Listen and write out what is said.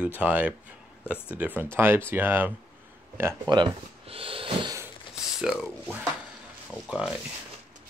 Type, that's the different types you have. Yeah, whatever. So, okay.